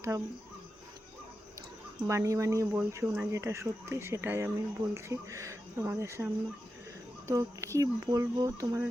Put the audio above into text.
বানিয়ে বানিয়ে বলছিও না, যেটা সত্যি সেটাই আমি বলছি তোমাদের সামনে। তো কি বলবো তোমাদের।